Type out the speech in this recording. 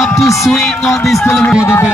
To swing on this delivery.